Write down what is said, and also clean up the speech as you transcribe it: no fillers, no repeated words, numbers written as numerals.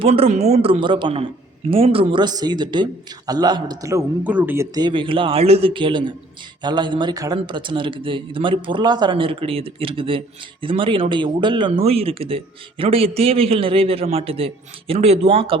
போன்று 3 முறை பண்ணணும். 3 முறை செய்துட்டு அல்லாஹ்விடத்தில் உங்களுடைய தேவைகளை அழுது கேளுங்க. அல்லாஹ், இது மாதிரி கடன் பிரச்சனை இருக்குது, இது மாதிரி பொருளாதார நெருக்கடி இருக்குது, இது மாதிரி என்னுடைய உடலில் நோய் இருக்குது, என்னுடைய தேவைகள் நிறைவேற மாட்டுது, என்னுடைய துவா.